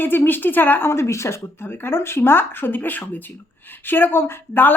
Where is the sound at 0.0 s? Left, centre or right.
Left.